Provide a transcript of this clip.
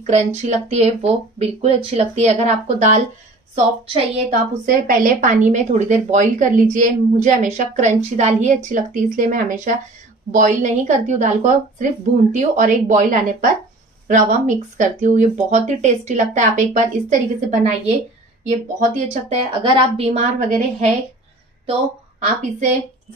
Crunchy लगती है वो बिल्कुल अच्छी लगती है। अगर आपको दाल सॉफ्ट चाहिए तो आप उसे पहले पानी में थोड़ी देर बॉईल कर लीजिए। मुझे हमेशा क्रंची दाल ही अच्छी लगती है, इसलिए मैं हमेशा बॉईल नहीं करती हूँ दाल को, सिर्फ भूनती हूँ और एक बॉईल आने पर रवा मिक्स करती हूँ। ये बहुत ही टेस्टी लगता है। आप एक बार इस तरीके से बनाइए, ये बहुत ही अच्छा लगता है। अगर आप बीमार वगैरह है तो आप इसे